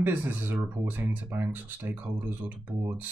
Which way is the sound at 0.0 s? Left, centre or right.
Right.